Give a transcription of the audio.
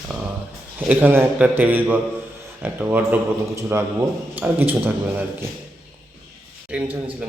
আর এখানে একটা টেবিল বা একটা ওয়ার্ডরোব মতো কিছু রাখবো, আর কিছু থাকবে না আর কি। টেনশন ছিলাম।